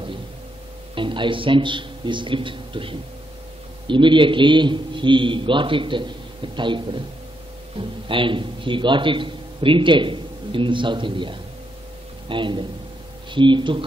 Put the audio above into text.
And I sent the script to him. Immediately he got it typed and he got it printed in South India. And he took